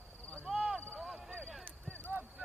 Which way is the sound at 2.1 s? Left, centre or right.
Right.